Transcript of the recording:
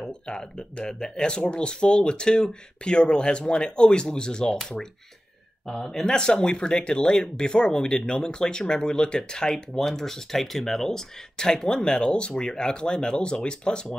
The s orbital is full with 2, p orbital has 1. It always loses all 3. And that's something we predicted later before when we did nomenclature. Remember, we looked at type 1 versus type 2 metals. Type 1 metals were your alkali metals, always +1.